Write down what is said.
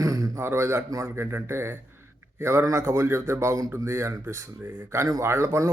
60 దాటిన వాళ్ళకి ఏంటంటే ఎవరైనా కబుర్లు చెబితే బాగుంటుంది అనిపిస్తుంది. కానీ వాళ్ళ పనులు.